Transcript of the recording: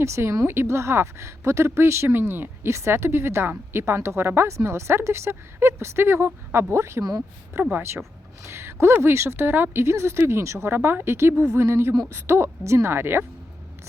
Йому і благав: "Потерпи ще мені, і все тобі віддам". І пан того раба змилосердився, відпустив його, а борг йому пробачив. Коли вийшов той раб, і він зустрів іншого раба, який був винен йому 100 дінаріїв.